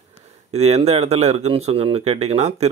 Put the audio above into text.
இது எந்த இடத்துல இருக்குன்னு கேட்டிங்கன்னா,